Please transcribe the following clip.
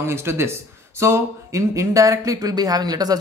To this. So indirectly it will be having, let us